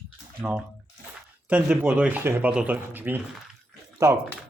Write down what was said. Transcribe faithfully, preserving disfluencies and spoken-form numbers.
No. Tędy było dojście chyba do tych drzwi. Tak.